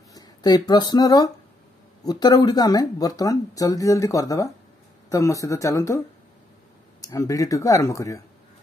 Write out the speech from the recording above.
ତ ଏଇ ପ୍ରଶ୍ନର ଉତ୍ତର ଗୁଡ଼ିକ ଆମେ ବର୍ତ୍ତମାନ ଜଲ୍ଦି ଜଲ୍ଦି କରିଦେବା। ତ ମୋ ସହିତ ଚାଲନ୍ତୁ, ଆମେ ଭିଡ଼ିଓଟିକୁ ଆରମ୍ଭ କରିବା।